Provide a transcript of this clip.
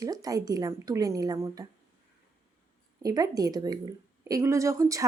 তাই দিলাম, তুলে নিলাম ওটা। এবার দিয়ে দেবো এগুলো। এগুলো যখন।